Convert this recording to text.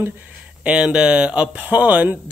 And a pond.